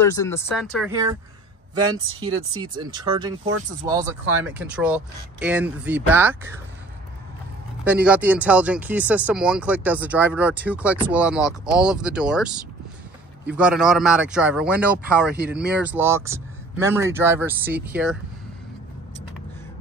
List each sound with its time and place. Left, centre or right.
0.0 s speech: centre
1.8 s speech: right
2.8 s speech: centre
7.8 s speech: centre
13.6 s speech: centre